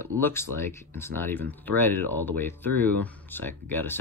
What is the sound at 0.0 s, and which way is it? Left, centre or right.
Speech, centre.